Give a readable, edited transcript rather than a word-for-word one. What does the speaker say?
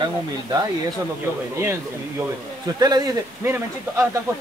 Gran humildad y eso es lo que... Y obediencia. Si usted le dice, mire, Menchito, tal cosa.